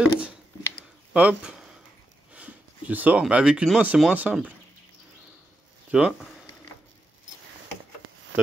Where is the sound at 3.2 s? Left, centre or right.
Centre.